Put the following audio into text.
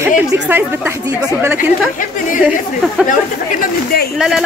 بحب ال big size بالتحديد، واخد بالك انت؟ بنحب نفرد لو انت فاكرنا بنتضايق. لا لا.